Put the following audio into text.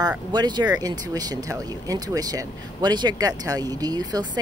What does your intuition tell you? Intuition. What does your gut tell you? Do you feel safe?